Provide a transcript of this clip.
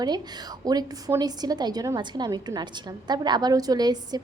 ওর একটু ফোন এসেছিলো, তাই জন্য মাঝখানে আমি একটু নাড়ছিলাম। তারপরে আবার ও চলে এসেছে।